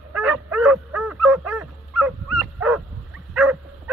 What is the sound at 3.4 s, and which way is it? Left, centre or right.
Dog, centre.